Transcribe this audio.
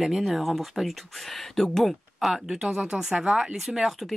La mienne ne rembourse pas du tout. Donc bon, ah, de temps en temps ça va. Les semelles orthopédiques.